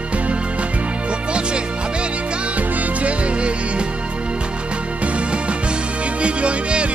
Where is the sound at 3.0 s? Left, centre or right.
Right.